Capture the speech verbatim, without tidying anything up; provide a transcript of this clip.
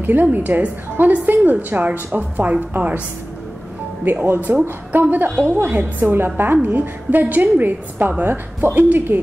Kilometers on a single charge of five hours. They also come with an overhead solar panel that generates power for indicating.